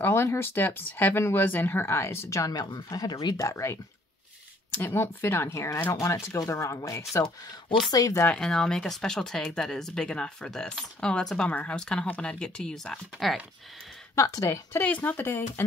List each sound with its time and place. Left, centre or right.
0.0 s speech: left
2.5 s speech: left
2.9 s speech: left
4.7 s speech: left
8.3 s speech: centre
14.1 s speech: left
14.8 s speech: left